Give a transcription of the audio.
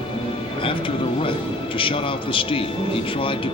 After the wreck, to shut out the steam, he tried to